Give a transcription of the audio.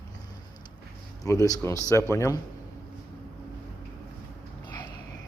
Дводисковим сцепленням.